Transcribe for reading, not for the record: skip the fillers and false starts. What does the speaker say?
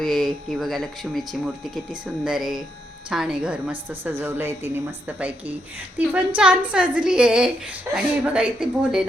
ही बघा लक्ष्मीची मूर्ती किती सुंदर आहे. छान आहे घर, मस्त सजवलंय तिने मस्तपैकी. ती पण छान सजली आहे. आणि हे बघा इथे भोले.